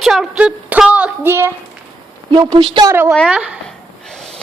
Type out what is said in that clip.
Çarptı tak diye yapıştı arabaya.